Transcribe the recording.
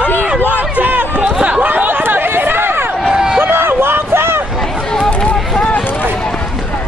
Walter! Walter, pick it up! Come on, Walter!